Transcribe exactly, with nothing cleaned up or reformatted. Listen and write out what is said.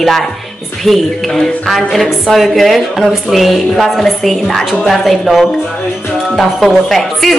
Like, it's peak and it looks so good. And obviously you guys are gonna see in the actual birthday vlog the full effect. Sue's